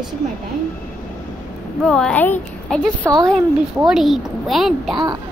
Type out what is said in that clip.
Wasted my time. Bro, I just saw him before he went down.